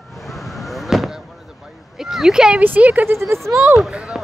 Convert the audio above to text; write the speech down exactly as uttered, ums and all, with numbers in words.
You can't even see it because it's in the smoke.